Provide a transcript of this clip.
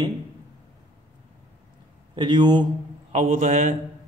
ال U عوضها.